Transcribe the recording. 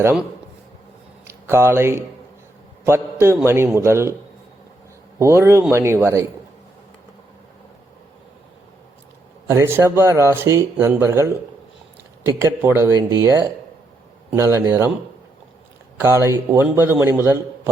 நேரம் காலை 10 மணி முதல் 1 மணி வரை. ரிஷப ராசி நண்பர்கள் டிக்கெட் போட வேண்டிய நல்ல நேரம் காலை 9 மணி முதல்.